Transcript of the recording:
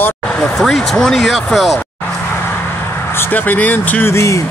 The 320 FL. Stepping into the